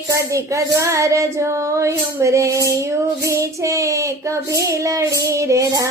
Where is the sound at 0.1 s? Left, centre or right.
Right.